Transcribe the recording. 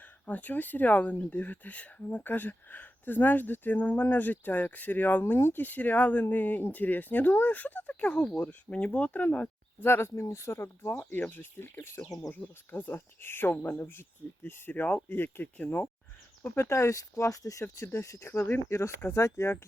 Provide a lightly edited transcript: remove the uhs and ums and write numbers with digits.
А чого ви серіали не дивитесь? Вона каже: "Ти знаєш, дитино, в мене життя як серіал, мені ті серіали не інтересні". Я думаю, що ти таке говориш? Мені було 13. Зараз мені 42, і я вже стільки всього можу розказати, що в мене в житті, який серіал і яке кіно. Попитаюсь вкластися в ці 10 хвилин і розказати, як